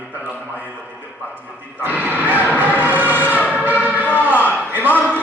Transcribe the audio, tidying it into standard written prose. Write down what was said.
তালাম মায়ের দিকে পাঠিয়ে দিতাম। এবার।